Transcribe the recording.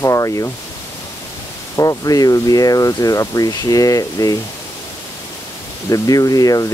For you. Hopefully you will be able to appreciate the beauty of